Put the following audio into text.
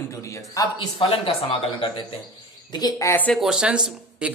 Into dx। अब इस फलन का समाकलन कर देते हैं। देखिए ऐसे क्वेश्चंस।